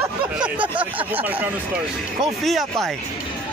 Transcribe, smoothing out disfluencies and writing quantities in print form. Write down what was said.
Peraí, eu vou marcar no stories. Confia, pai.